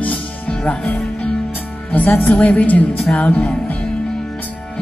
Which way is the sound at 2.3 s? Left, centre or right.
Left.